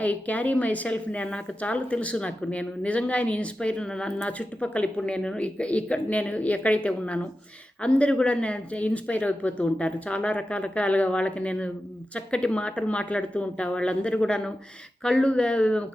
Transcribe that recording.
I carry myself. నాకు చాలా తెలుసు. నాకు నేను నిజంగా ఆయన ఇన్స్పైర్. నా చుట్టుపక్కల ఇప్పుడు నేను ఇక్కడ నేను ఎక్కడైతే ఉన్నానో అందరూ కూడా నేను ఇన్స్పైర్ అయిపోతూ ఉంటారు. చాలా రకరకాలుగా వాళ్ళకి నేను చక్కటి మాటలు మాట్లాడుతూ ఉంటా. వాళ్ళందరూ కూడాను కళ్ళు.